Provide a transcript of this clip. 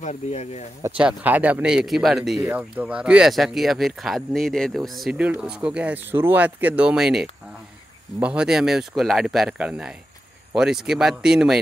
बार दिया गया है। अच्छा, खाद आपने एक ही बार दी है, अब दोबारा क्यों ऐसा किया फिर खाद नहीं दे तो शेड्यूल उसको क्या है, शुरुआत के 2 महीने बहुत ही हमें उसको लाड प्यार करना है और इसके बाद 3 महीने।